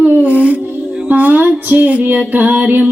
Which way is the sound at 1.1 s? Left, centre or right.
Right.